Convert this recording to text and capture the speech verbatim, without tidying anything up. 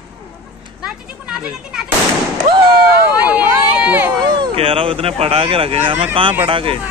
नाचो चीकू नाचो जल्दी नाचो। कह रहा हूँ इतने पटाखे रखे हैं, हमें कहाँ पटाखे।